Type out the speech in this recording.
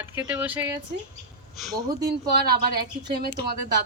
খেতে বসে গেছি বহুদিন পর আবার একই ফ্রেমে তোমাদের দাদা।